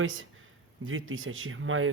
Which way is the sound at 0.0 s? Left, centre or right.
Right.